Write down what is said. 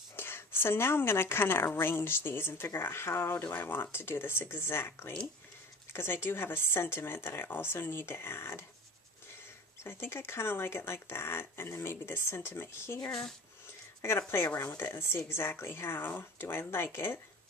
So now I'm going to kind of arrange these and figure out how do I want to do this exactly, because I do have a sentiment that I also need to add. So I think I kind of like it like that, and then maybe the sentiment here. I got to play around with it and see exactly how do I like it.